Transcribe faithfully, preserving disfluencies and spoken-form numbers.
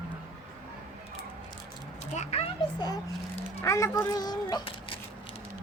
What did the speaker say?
Ve abisi. Anne, bunu yiyeyim mi?